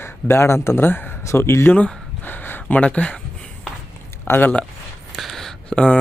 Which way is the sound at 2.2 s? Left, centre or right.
Left.